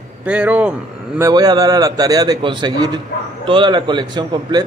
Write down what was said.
Pero me voy a dar a la tarea de conseguir toda la colección completa.